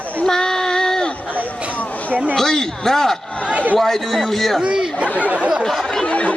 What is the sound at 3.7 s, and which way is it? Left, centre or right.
Speech, centre.